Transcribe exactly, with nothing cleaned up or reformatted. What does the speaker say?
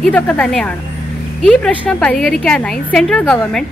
ഇതൊക്കെ തന്നെയാണ്. ഈ പ്രശ്നം പരിഹരിക്കാനായി സെൻട്രൽ ഗവൺമെന്റ്.